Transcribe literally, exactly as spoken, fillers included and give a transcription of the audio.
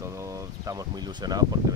Todos estamos muy ilusionados porque